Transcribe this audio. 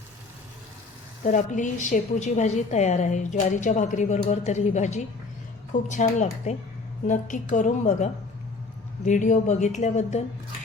तर आपली शेपूची भाजी तयार आहे. ज्वारीच्या भाकरीबरोबर तर ही भाजी खूप छान लागते. नक्की करून बघा. व्हिडिओ बघितल्याबद्दल.